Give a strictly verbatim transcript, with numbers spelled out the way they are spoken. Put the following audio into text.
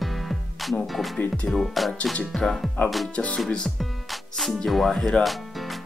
Nuko Petero araceceka, abura icyo asubiza. Si njye wahera.